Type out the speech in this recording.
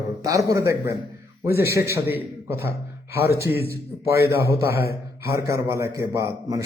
তারপরে দেখবেন ওই যে শেখ সাদি কথা, হার চিজ পয়দা হতা হয় হার কারবালা কে বাদ, মানে।